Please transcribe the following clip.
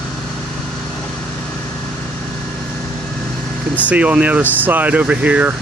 You can see on the other side over here.